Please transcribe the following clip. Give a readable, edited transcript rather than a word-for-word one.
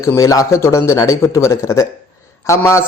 மேலாக தொடர்ந்து நடைபெற்று வருகிறது. ஹமாஸ்.